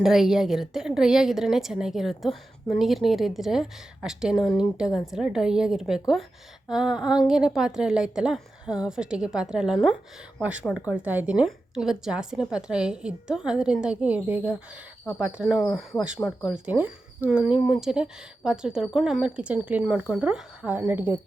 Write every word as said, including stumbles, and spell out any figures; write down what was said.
Dry ಆಗಿರುತ್ತೆ. Dry ಆಗಿದ್ರೇ ಚೆನ್ನಾಗಿರುತ್ತೆ. ನೀರು ನೀರಿದ್ದರೆ ಅಷ್ಟೇನು ನೀಟಾಗಿ ಅನಿಸಲ್ಲ, ಡ್ರೈ ಆಗಿರಬೇಕು. ಹಾಗೇನೆ ಪಾತ್ರೆ ಎಲ್ಲ ಇತ್ತಲ್ಲ, ಫಸ್ಟಿಗೆ ಪಾತ್ರೆ ಎಲ್ಲನೂ ವಾಶ್ ಮಾಡ್ಕೊಳ್ತಾ ಇದ್ದೀನಿ. ಇವತ್ತು ಜಾಸ್ತಿನೇ ಪಾತ್ರೆ ಇತ್ತು, ಅದರಿಂದಾಗಿ ಬೇಗ ಪಾತ್ರೆನ ವಾಶ್ ಮಾಡ್ಕೊಳ್ತೀನಿ. ನೀವು ಮುಂಚೆಯೇ ಪಾತ್ರೆ ತೊಳ್ಕೊಂಡು ಆಮೇಲೆ ಕಿಚನ್ ಕ್ಲೀನ್ ಮಾಡಿಕೊಂಡ್ರು ನಡೆಯುತ್ತೆ.